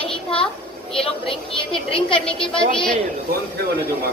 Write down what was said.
नहीं था, ये लोग ड्रिंक किए थे। ड्रिंक करने के बाद ये कौन थे वो जो?